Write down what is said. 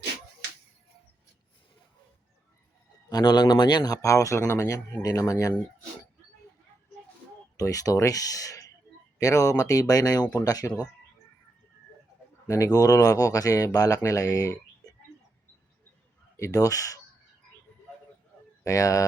Ano lang naman yan, half house lang naman yan. Hindi naman yan two stories. Pero matibay na yung pundasyon ko. Naniguro lang ako kasi balak nila i-dos. Kaya.